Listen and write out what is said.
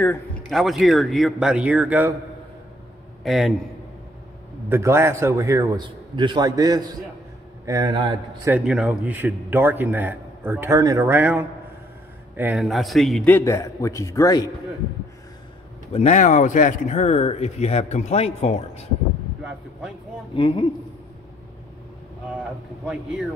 I was here about a year ago, and the glass over here was just like this. Yeah. And I said, you know, you should darken that or turn it around. And I see you did that, which is great. Good. But now I was asking her if you have complaint forms. Do I have complaint forms? Mm-hmm. I have a complaint here.